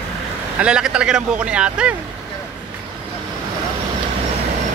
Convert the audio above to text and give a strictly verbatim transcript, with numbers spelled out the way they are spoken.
Ang lalaki talaga ng buko ni ate.